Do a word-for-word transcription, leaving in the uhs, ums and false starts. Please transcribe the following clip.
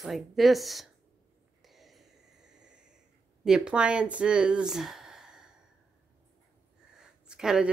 Like this. The appliances, it's kind of